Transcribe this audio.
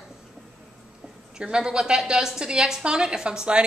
Do you remember what that does to the exponent if I'm sliding?